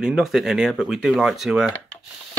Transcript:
Nothing in here, but we do like to